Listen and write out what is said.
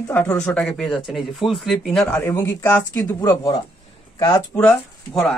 1800 টাকা পেয়ে যাচ্ছেন। এই যে full sleeve inner, আর এবং কি কাজ কিন্তু পুরো ভরা, কাজ পুরা ভরা।